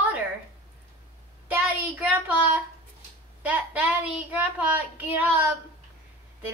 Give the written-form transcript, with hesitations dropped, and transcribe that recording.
Water. Daddy, Grandpa, Daddy, Grandpa, get up. They